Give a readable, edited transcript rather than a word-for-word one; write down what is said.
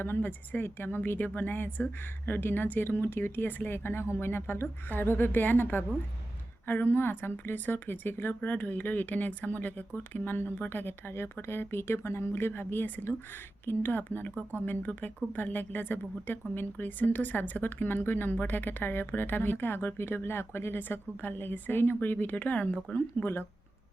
মান বাজিছে, এতিয়া মই ভিডিঅ' বনাই আছোঁ। আৰু দিনত যিহেতু মোৰ ডিউটি আছিলে, সেইকাৰণে সময় নাপালোঁ, তাৰ বাবে বেয়া নাপাব। আৰু মই আছাম পুলিচৰ ফিজিকেলৰ পৰা ধৰি লৈ ৰিটেন এক্সামলৈকে ক'ত কিমান নম্বৰ থাকে, তাৰে ওপৰতে ভিডিঅ' বনাম বুলি ভাবি আছিলোঁ। কিন্তু আপোনালোকৰ কমেণ্টবোৰ পাই খুব ভাল লাগিলে যে বহুতে কমেণ্ট কৰিছে, কোনটো ছাবজেক্টত কিমানকৈ নম্বৰ থাকে তাৰে ওপৰত এটা ভিডিঅ'। আগৰ ভিডিঅ'বিলাক আঁকোৱালি লৈছে, খুব ভাল লাগিছে। দেৰি নকৰি ভিডিঅ'টো আৰম্ভ কৰোঁ ব'লক।